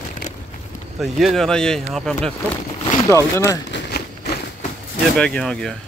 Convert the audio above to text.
तो ये जो है ना, ये यहाँ पे हमने इसको डाल देना है। ये बैग यहाँ गया है।